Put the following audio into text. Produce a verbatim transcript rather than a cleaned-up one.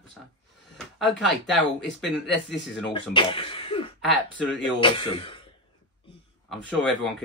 So, okay, Daryl, it's been this, this is an awesome box. Absolutely awesome. I'm sure everyone can.